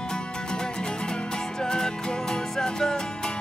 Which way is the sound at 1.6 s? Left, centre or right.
Centre.